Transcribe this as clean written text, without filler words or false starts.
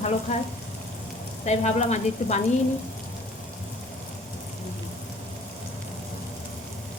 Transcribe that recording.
ভালো খায়, তাই ভাবলাম আজ একটু বানিয়ে নিই।